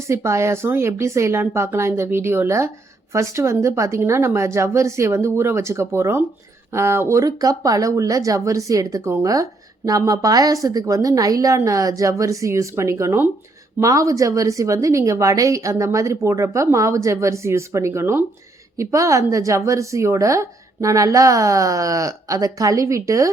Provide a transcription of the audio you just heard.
பாயாசம் எப்படி செய்யலான்னு பார்க்கலாம் இந்த வீடியோவில். ஃபஸ்ட்டு வந்து பார்த்திங்கன்னா நம்ம ஜவ்வரிசியை வந்து ஊற வச்சுக்க போகிறோம். ஒரு கப் அளவுள்ள ஜவ்வரிசி எடுத்துக்கோங்க. நம்ம பாயாசத்துக்கு வந்து நைலான் ஜவ்வரிசி யூஸ் பண்ணிக்கணும். மாவு ஜவ்வரிசி வந்து நீங்கள் வடை அந்த மாதிரி போடுறப்ப மாவு ஜவ்வரிசி யூஸ் பண்ணிக்கணும். இப்போ அந்த ஜவ்வரிசியோட நான் நல்லா அதை கழுவிட்டு.